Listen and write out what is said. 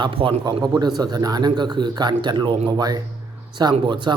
พรของพระพุทธศาสนานั่นก็คือการจันโลงเอาไว้ สร้างโบสถ์สร้าง